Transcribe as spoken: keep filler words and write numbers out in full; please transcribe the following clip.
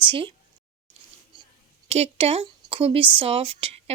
কেকটা খুবই সফট।